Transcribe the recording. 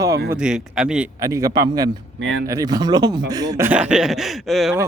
มันบ่ถืก อันนี้ก็ปั๊มกัน แม่น อันนี้ปั๊มลม ปั๊มลม เออ